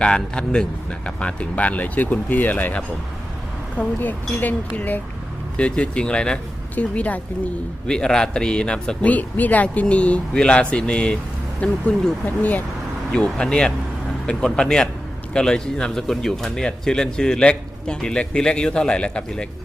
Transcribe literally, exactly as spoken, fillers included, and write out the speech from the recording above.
การท่านหนึ่งนะครับ มาถึงบ้านเลยชื่อคุณพี่อะไรครับผม เขาเรียกชื่อเล่นชื่อเล็ก ชื่อชื่อจริงอะไรนะ ชื่อวิราชินี วิราตรีนามสกุล วิวิราชินี วิลาสินี นามสกุลอยู่พระเนียด อยู่พะเนียด เป็นคนพะเนียด ก็เลยชื่อนามสกุลอยู่พะเนียด ชื่อเล่นชื่อเล็ก จ้ะ พี่เล็กพี่เล็กอายุเท่าไหร่แล้วครับพี่เล็ก